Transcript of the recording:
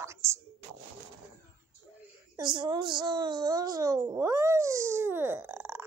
So, what?